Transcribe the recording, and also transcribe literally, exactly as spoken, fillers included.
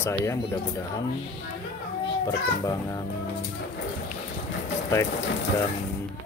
Saya mudah-mudahan perkembangan stek dan.